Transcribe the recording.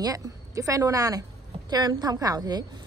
Cái Fendona này, theo em tham khảo thế.